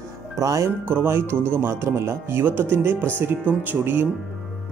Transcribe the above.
പ്രായം കുറവായി തോന്നുക മാത്രമല്ല, യുവത്വത്തിന്റെ പ്രസരിപ്പും ചൊടിയും.